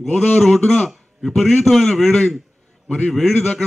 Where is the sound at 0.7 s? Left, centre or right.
Centre.